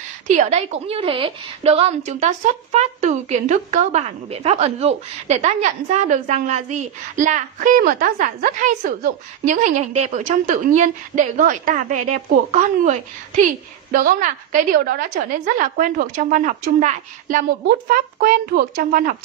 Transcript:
Thì ở đây cũng như thế, được không? Chúng ta xuất phát từ kiến thức cơ bản của biện pháp ẩn dụ để ta nhận ra được rằng là gì? Là khi mà tác giả rất hay sử dụng những hình ảnh đẹp ở trong tự nhiên để gợi tả vẻ đẹp của con người thì, được không nào? Cái điều đó đã trở nên rất là quen thuộc trong văn học trung đại, là một bút pháp quen thuộc trong văn học.